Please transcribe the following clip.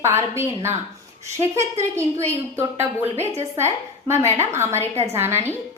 পারবে না, সেক্ষেত্রে কিন্তু এই উত্তরটা বলবে যে স্যার বা ম্যাডাম, আমার এটা জানা নেই।